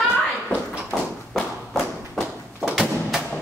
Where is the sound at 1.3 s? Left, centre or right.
Centre.